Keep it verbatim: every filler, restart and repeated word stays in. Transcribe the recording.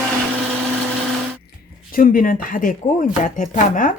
준비는 다 됐고 이제 대파만.